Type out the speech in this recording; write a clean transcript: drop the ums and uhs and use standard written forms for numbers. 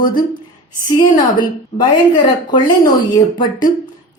போது சியனாவில் பயங்கர கொள்ளை நோய் ஏற்பட்டு